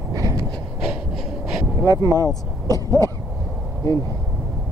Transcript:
11 miles in.